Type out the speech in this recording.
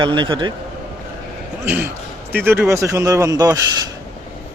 খেয়াল নেই সঠিক। তৃতীয় ট্রিপ আছে সুন্দরবন 10।